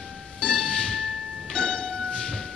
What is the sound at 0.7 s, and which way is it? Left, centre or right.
Music, left.